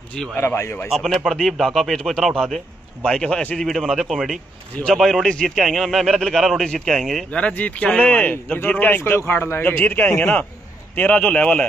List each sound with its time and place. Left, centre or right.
0.2 s a man's voice: centre
3.0 s a man's voice: centre
7.2 s speech: left